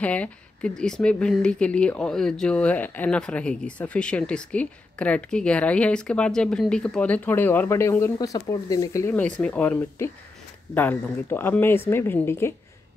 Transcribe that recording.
है कि इसमें भिंडी के लिए जो है एनफ रहेगी, सफिशिएंट इसकी क्रेट की गहराई है। इसके बाद जब भिंडी के पौधे थोड़े और बड़े होंगे उनको सपोर्ट देने के लिए मैं इसमें और मिट्टी डाल दूँगी। तो अब मैं इसमें भिंडी के